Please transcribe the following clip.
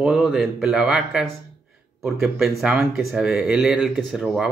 Apodo del Pelavacas porque pensaban que él era el que se robaba.